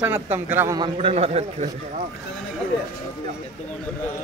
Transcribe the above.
நத்தம் கிராமம் அன்புடன் வரவேற்கிறது.